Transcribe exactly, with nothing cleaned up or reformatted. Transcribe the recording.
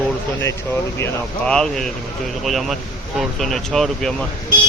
સોળસો ને છ રૂપિયાના ભાવ છે. તમે જોઈ શકો છો, આમાં સોળસો ને છ રૂપિયામાં.